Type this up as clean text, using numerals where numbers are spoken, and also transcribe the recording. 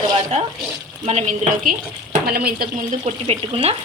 తర్వాత మనం ఇందులోకి ఇంతకుముందు కొట్టి పెట్టుకున్న